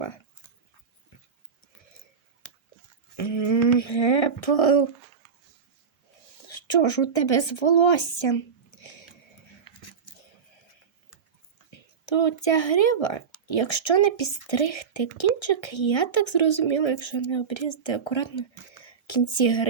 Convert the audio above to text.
Епл. Що ж у тебе з волоссям? То ця грива, якщо не підстригти кінчик, я так зрозуміла, якщо не обрізати акуратно кінці гриви.